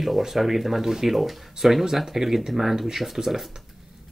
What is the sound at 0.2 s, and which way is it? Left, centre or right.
Speech, centre.